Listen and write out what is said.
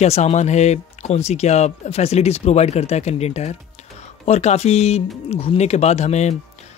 क्या सामान है, कौन सी क्या फैसिलिटीज़ प्रोवाइड करता है कैनेडियन टायर। और काफ़ी घूमने के बाद हमें।